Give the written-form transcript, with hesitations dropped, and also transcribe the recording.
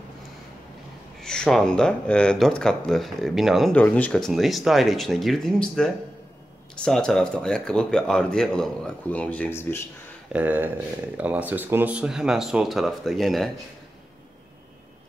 Şu anda 4 katlı binanın 4. katındayız. Daire içine girdiğimizde sağ tarafta ayakkabılık ve ardiye alanı olarak kullanabileceğimiz bir alan söz konusu. Hemen sol tarafta yine.